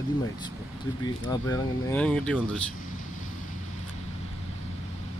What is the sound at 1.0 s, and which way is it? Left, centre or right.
Speech, centre.